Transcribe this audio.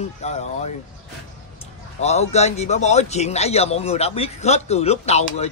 Trời ơi. Rồi ok anh chị bó bó, chuyện nãy giờ mọi người đã biết hết từ lúc đầu rồi.